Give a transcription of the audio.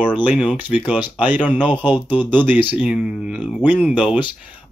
Linux because I don't know how to do this in Windows.